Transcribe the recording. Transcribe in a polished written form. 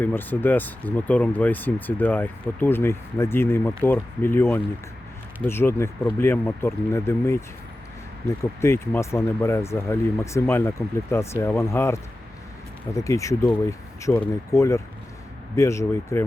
Мерседес з мотором 2.7 CDI. Потужний надійний мотор, мільйонник. Без жодних проблем, мотор не димить, не коптить, масла не бере взагалі. Максимальна комплектація Авангард. Отакий чудовий чорний колір, бежевий крем.